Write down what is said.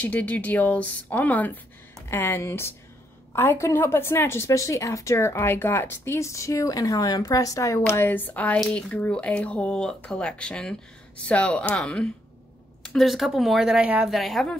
She did do deals all month, and I couldn't help but snatch, especially after I got these two and how impressed I was. I grew a whole collection. So, there's a couple more that I have that I haven't